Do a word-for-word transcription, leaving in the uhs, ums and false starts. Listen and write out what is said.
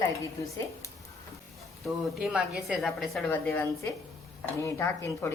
હલાવી દીધું છે. તો ધીમા ગેસે જ આપણે સડવા દેવાનું છે અને ઢાંકીને થોડી.